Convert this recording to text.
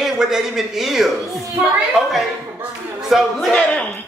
What that even is. For real? Okay. So look at him.